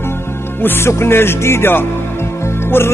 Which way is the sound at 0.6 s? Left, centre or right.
Left.